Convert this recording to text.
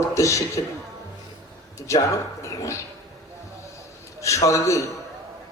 করতে শিখে নাও। জানো, স্বর্গে।